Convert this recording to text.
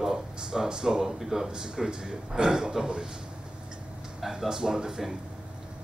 Lot slower because of the security that is on top of it. And that's one of the things.